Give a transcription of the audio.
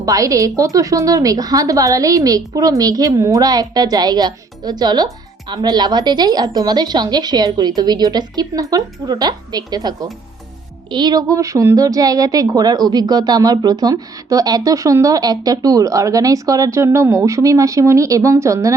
বাইরে কত সুন্দর মেঘ, হাত বাড়ালেই মেঘ, পুরো মেঘে মোড়া একটা জায়গা। তো চলো আমরা লাভাতে যাই আর তোমাদের সঙ্গে শেয়ার করি। তো ভিডিওটা স্কিপ না করে পুরোটা দেখতে থাকো। এই রকম সুন্দর জায়গাতে ঘোরার অভিজ্ঞতা আমার প্রথম। তো এত সুন্দর একটা ট্যুর অর্গানাইজ করার জন্য মৌসুমি মাসিমণি এবং চন্দনা।